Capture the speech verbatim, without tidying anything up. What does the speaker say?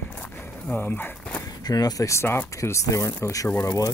Um, sure enough, they stopped because they weren't really sure what I was.